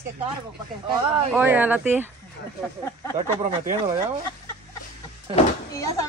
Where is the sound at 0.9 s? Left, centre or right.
Centre.